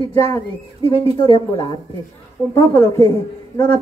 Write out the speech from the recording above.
Artigiani, di venditori ambulanti, un popolo che non ha